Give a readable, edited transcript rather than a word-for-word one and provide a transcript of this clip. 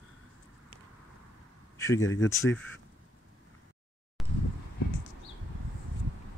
Should get a good sleep.